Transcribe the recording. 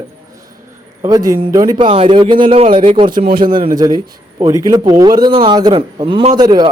അപ്പോൾ ജിന്റോന് ഇപ്പോൾ ആരോഗ്യം നില വളരെ കുറച്ച് മോശം തന്നെയാണ്. വെച്ചാൽ ഒരിക്കലും പോകരുതെന്നാണ് ആഗ്രഹം. ഒന്നാമത്തെ.